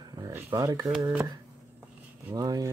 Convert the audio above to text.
Alright, Boddicker, Lion.